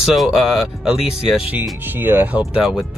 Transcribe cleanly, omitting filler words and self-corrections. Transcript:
So Alicia, she helped out with